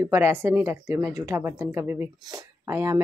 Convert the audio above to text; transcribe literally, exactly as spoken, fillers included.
ऊपर ऐसे नहीं रखती हूँ मैं जूठा बर्तन कभी भी। यहाँ मैं।